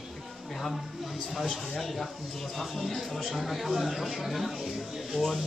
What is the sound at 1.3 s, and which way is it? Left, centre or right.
Speech, centre.